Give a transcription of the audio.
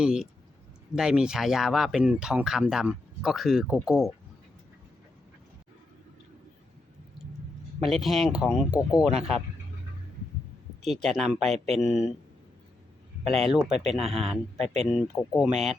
ได้มีฉายาว่าเป็นทองคำดำก็คือโกโก้ เมล็ดแห้งของโกโก้นะครับ ที่จะนำไปเป็น แปรรูปไปเป็นอาหารไปเป็นโกโก้แมส